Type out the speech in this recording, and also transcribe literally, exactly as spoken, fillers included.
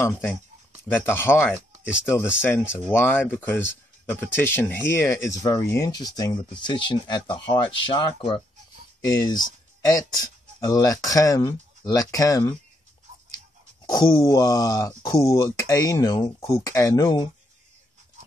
Something that the heart is still the center. Why? Because the petition here is very interesting. The petition at the heart chakra is et lechem lechem ku kukenu kukenu.